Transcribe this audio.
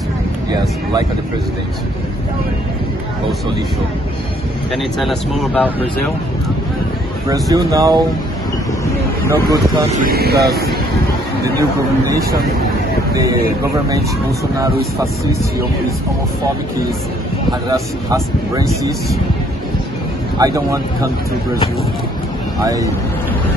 Yes, like the president. Bolso lixo. Can you tell us more about Brazil? Brazil now no good country because the new government, the government Bolsonaro is fascist, is homophobic, is racist. I don't want to come to Brazil. I